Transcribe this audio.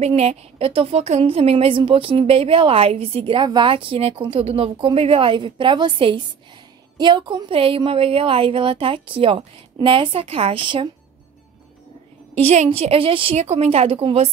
Bem, né, eu tô focando também mais um pouquinho em Baby Alives e gravar aqui, né, conteúdo novo com Baby Alive pra vocês. E eu comprei uma Baby Alive, ela tá aqui, ó, nessa caixa. E, gente, eu já tinha comentado com vocês.